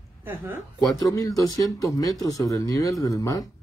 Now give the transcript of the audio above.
Ajá. 4.200 metros sobre el nivel del mar.